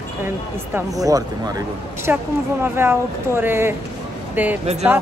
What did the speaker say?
în Istanbul. Foarte mare, bă. Și acum vom avea 8 ore de stat.